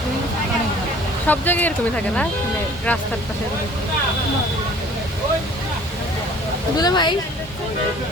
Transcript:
সব জায়গায় এরকমই থাকে না, মানে রাস্তার পাশে। দুলা ভাই।